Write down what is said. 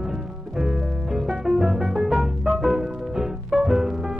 (no speech)